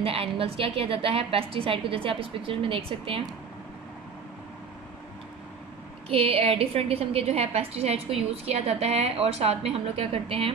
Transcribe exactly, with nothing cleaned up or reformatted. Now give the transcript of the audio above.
The animals. क्या किया जाता है पेस्टिसाइड को, जैसे आप इस पिक्चर में देख सकते हैं कि डिफरेंट किस्म के जो है पेस्टिसाइड्स को यूज़ किया जाता है और साथ में हम लोग क्या करते हैं।